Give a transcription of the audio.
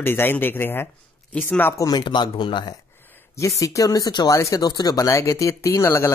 Design देख रहे हैं, इसमें आपको मिंट मार्क ढूंढना है। ये सिक्के 1944 के दोस्तों जो बनाए गए थे, ये तीन अलग अलग।